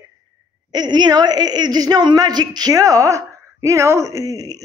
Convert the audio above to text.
You know, there's no magic cure. You know,